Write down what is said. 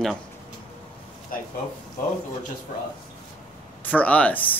No. Like both or just for us? For us.